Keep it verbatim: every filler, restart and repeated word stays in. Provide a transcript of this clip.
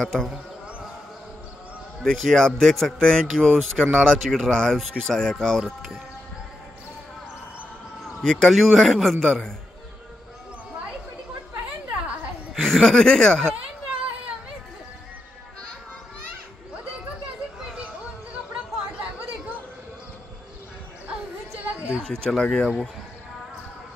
आता हूँ। देखिए आप देख सकते हैं कि वो उसका नाड़ा चीर रहा है उसकी साया का, औरत के। ये कलयुग है, बंदर है। भाई पेटीकोट पहन रहा है। अरे यार पहन रहा है अमित। वो देखो कैसे पेटी वो उनका कपड़ा फाड़ रहा है, वो देखो चला गया। देखिए चला गया वो।